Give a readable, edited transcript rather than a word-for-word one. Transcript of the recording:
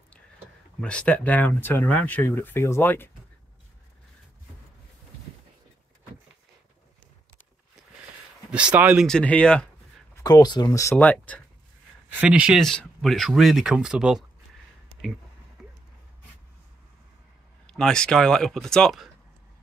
I'm going to step down and turn around, show you what it feels like. The stylings in here, of course, are on the select finishes, but it's really comfortable. Nice skylight up at the top.